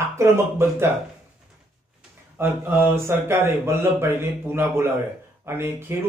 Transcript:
આક્રમક બનતા સરકારે વલ્લભભાઈને પૂના બોલાવ્યા અને ખેડૂત.